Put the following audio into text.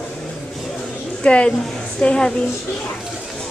Good. Stay heavy.